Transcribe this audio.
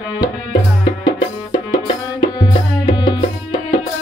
जाति सुमन अर्पित।